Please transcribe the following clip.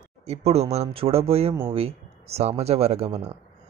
ఇప్పుడు మనం చూడబోయే మూవీ సామజవరగమన.